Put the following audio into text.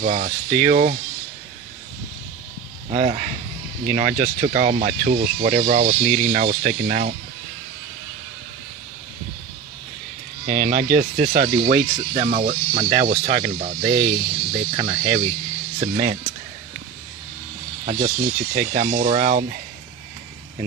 Steel. You know, I just took out my tools, whatever I was needing, I was taking out. And I guess these are the weights that my dad was talking about. They kind of heavy cement. I just need to take that motor out. And